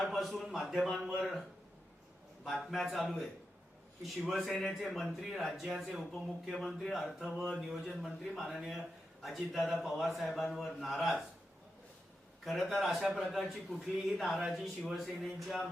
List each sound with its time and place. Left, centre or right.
0.1 s speech: centre
2.6 s a man's voice: centre
12.5 s speech: centre